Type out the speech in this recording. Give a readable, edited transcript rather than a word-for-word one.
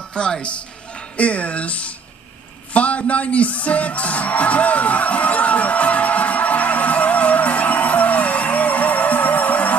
Price is $596.